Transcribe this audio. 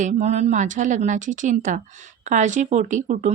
म्हणून माझ्या लग्नाची चिंता, काळजीपोटी कुटुंब.